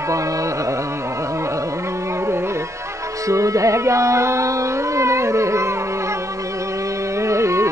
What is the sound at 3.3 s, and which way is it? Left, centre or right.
Music, right.